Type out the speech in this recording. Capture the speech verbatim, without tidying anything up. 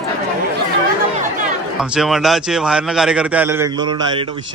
आमचे मंडळाचे बाहेरनं कार्यकर्ते आले बेंगलोर डायरेक्ट.